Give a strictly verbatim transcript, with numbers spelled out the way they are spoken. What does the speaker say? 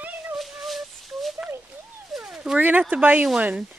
I don't have a scooter either. We're gonna have to buy you one.